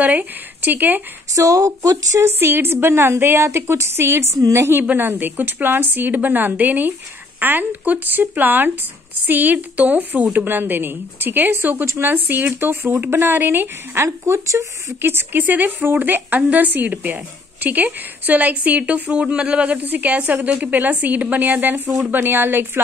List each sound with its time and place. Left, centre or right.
0.0 s speech: right
1.3 s speech: right
2.2 s a woman's voice: right
4.7 s speech: right
14.0 s speech: right
15.0 s a woman's voice: right